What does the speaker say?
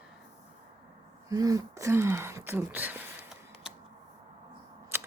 Ну, так, тут.